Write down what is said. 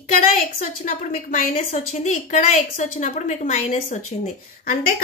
ఇక్కడ ఎక్స్ వచ్చినప్పుడు మీకు మైనస్ వచ్చింది, ఇక్కడ ఎక్స్ వచ్చినప్పుడు మీకు మైనస్ వచ్చింది. అంటే.